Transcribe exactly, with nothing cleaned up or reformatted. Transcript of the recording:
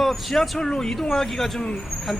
지하철로 이동하기가 좀 간.